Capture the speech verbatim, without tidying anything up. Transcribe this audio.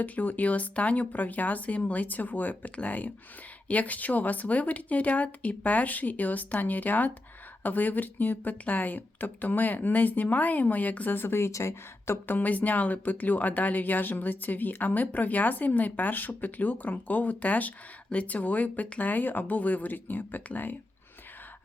Петлю і останню пров'язуємо лицьовою петлею. Якщо у вас виворітній ряд, і перший, і останній ряд виворітньою петлею. Тобто ми не знімаємо, як зазвичай, тобто ми зняли петлю, а далі в'яжемо лицьові, а ми пров'язуємо найпершу петлю кромкову теж лицьовою петлею або виворітньою петлею.